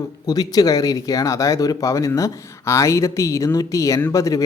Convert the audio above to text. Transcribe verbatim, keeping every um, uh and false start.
കുതിച്ചു കയറിയിരിക്കുകയാണ്. അതായത് ഒരു പവൻ ഇന്ന് ആയിരത്തി ഇരുന്നൂറ്റി എൺപത് രൂപ.